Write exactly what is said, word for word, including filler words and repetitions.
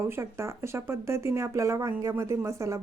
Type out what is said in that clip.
पाहू शकता, अशा पद्धतीने आपल्याला वांग्यामध्ये मसाला.